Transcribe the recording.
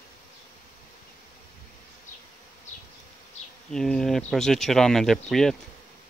E pe 10 rame de puiet.